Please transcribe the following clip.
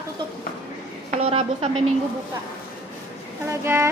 Tutup. Kalau Rabu sampai Minggu buka. Halo guys.